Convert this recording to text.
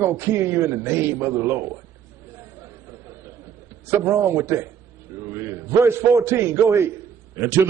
Gonna kill you in the name of the Lord. Something wrong with that. Sure is. Verse 14, go ahead. And to